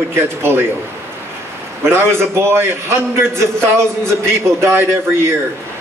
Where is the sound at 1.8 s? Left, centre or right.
Right.